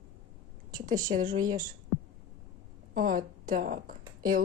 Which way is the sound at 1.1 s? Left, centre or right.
Right.